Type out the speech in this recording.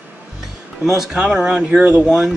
The most common around here are the ones